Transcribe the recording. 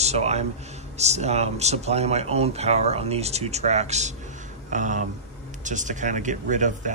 So I'm supplying my own power on these two tracks just to kind of get rid of that.